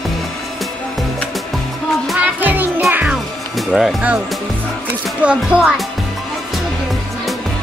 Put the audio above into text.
What's happening now? Right. Oh, this pot.